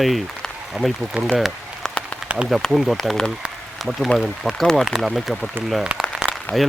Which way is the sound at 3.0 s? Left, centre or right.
Centre.